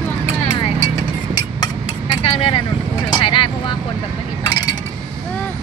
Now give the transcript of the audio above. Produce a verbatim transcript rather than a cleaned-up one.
ช่วงด้วยค่ะ กลางๆเดือนอะหนูหนูถึงขายได้เพราะว่าคนแบบไม่มีตังค์